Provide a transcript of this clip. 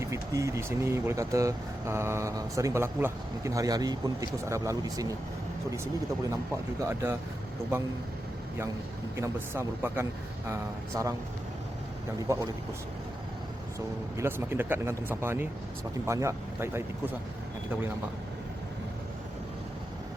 Aktiviti di sini boleh kata sering berlaku lah. Mungkin hari-hari pun tikus ada berlalu di sini. So di sini kita boleh nampak juga ada lubang yang kemungkinan besar merupakan sarang yang dibuat oleh tikus. So bila semakin dekat dengan tong sampah ni, semakin banyak tai-tai tikus lah yang kita boleh nampak.